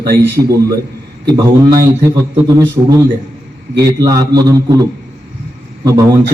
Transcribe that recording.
ताईशी बोललोय की भाऊंना इथे फक्त तुम्ही सोडून द्या, गेटला आतमधून कुलूप. मग भाऊंची.